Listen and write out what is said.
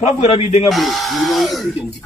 Prof yɛrɛ b'i denkɛ bolo.